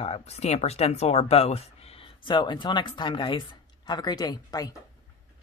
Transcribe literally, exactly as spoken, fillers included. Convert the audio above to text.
uh, stamp or stencil or both. So until next time, guys, have a great day. Bye.